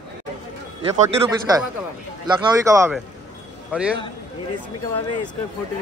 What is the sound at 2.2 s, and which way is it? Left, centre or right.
Speech, centre.